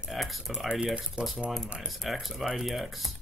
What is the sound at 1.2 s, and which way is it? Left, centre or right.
Speech, right.